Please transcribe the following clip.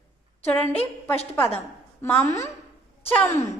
చూడండి, ఫస్ట్ పదం మం చం.